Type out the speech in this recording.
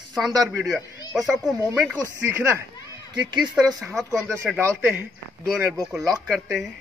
शानदार वीडियो है। बस आपको मोमेंट को सीखना है कि किस तरह से हाथ को अंदर से डालते हैं, दोनों एल्बो को लॉक करते हैं।